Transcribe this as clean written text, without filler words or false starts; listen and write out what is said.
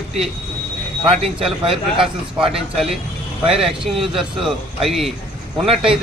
Safety పాటించాలి, fire precautions పాటించాలి. Fire ఎక్స్టింగ్యూజర్స్ అవి ఉన్నట్టయితే.